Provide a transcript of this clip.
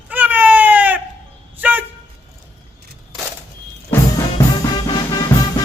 सलामी!